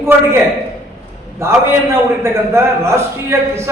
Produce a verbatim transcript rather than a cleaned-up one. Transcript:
ಕೋರ್ಟ್ಗೆ ದಾವೆಯನ್ನು ಹೂಡಿರ್ತಕ್ಕಂಥ ರಾಷ್ಟ್ರೀಯ ಕಿಸಾನ್.